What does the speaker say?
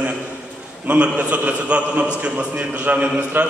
Номер 532 Тернопільської обласній державній адміністрації.